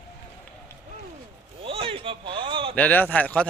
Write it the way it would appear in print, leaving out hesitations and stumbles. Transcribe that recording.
โอ้ยมาพอ เดี๋ยวเดี๋ยวถ่ายขอ